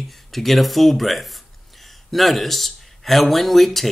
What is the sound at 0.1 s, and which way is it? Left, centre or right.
Speech, centre.